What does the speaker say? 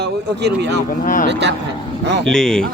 โอเค ลูกพี่ เอา เดี๋ยวจัดให้ เอา เล่